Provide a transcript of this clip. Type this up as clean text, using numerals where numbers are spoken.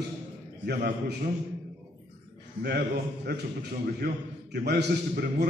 Για να ακούσουν. Ναι, εδώ, έξω από το ξενοδοχείο και μάλιστα στην πρεμούρα.